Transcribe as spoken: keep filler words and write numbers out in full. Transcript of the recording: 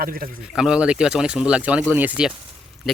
কামরাঙাগুলো দেখতে পাচ্ছ অনেক সুন্দর লাগছে, অনেকগুলো নিয়ে এসেছি।